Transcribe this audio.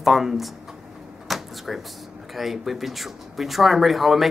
Fund the scripts. Okay, we've been trying really hard. We're making.